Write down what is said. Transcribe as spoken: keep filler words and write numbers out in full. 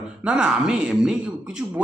না না, আমি এমনি কিছু।